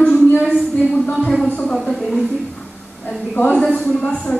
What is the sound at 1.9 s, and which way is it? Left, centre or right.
Speech, centre.